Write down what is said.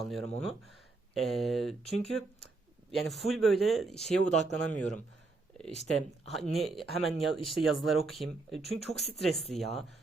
Anlıyorum onu. Çünkü yani full böyle şeye odaklanamıyorum. İşte ne hemen ya, işte yazılar okuyayım. Çünkü çok stresli ya.